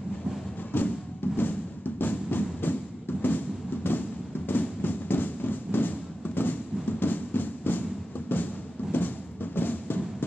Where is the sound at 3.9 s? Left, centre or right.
Left.